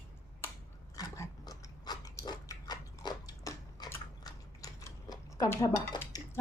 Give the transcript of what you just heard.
แซ่บคัก กำแซ่บบ่